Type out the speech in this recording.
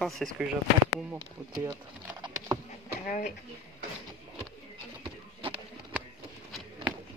C'est ce que j'apprends en ce moment au théâtre. Ah oui.